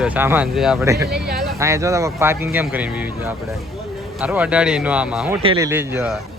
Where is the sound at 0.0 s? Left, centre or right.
Centre.